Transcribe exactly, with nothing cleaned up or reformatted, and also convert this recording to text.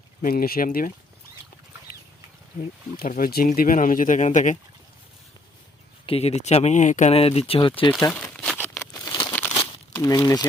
Magnesium দিবেন, তারপর zinc দিবেন। আমি যদি এখানে দেখে কী কী দিচ্ছি, আমি এখানে দিচ্ছি হচ্ছে এটা ম্যাগনেসিয়াম।